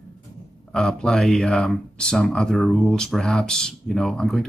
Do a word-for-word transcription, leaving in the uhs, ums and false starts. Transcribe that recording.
Apply um, some other rules, perhaps. You know, I'm going to